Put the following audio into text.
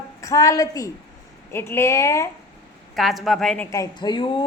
ખાલ હતી, એટલે કાચબાભાઈને કાંઈ થયું.